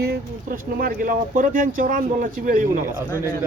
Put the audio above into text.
हे प्रश्न मार्गी लावा, परत यांच्यावर आंदोलनाची वेळ येऊ नका. अजून एकदा.